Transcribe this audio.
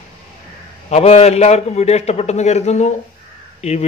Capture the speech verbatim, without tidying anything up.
അപ്പോൾ എല്ലാവർക്കും വീഡിയോ ഇഷ്ടപ്പെട്ടെന്ന് കരുതുന്നു. ഈ